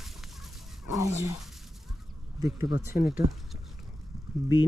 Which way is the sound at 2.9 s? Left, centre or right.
Left.